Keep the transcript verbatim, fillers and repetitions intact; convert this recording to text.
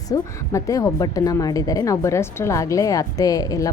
ಮತ್ತು ಒಬ್ಬಟ್ಟನ್ನು ಮಾಡಿದ್ದಾರೆ. ನಾವು ಬರೋಷ್ಟ್ರಲ್ಲಿ ಆಗಲೇ ಅತ್ತೆ ಎಲ್ಲ.